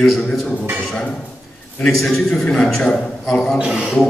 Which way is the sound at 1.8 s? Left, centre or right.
Centre.